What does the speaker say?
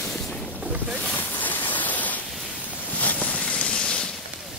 Okay.